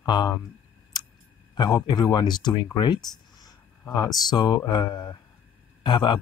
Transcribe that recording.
I hope everyone is doing great. I have a